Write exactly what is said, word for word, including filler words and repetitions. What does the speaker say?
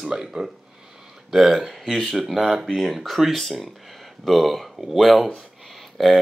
Labor, that he should not be increasing the wealth.